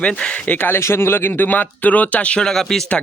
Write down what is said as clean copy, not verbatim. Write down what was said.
এই কালেকশনগুলো কিন্তু মাত্র 400 টাকা পিস থাকবে।